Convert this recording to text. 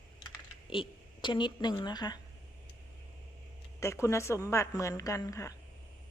อีกชนิดหนึ่งนะคะ แต่คุณสมบัติเหมือนกันค่ะ